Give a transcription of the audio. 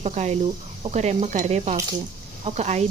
మిరపకాయలు, ఒక రెమ్మ కరివేపాకు, ఒక 5.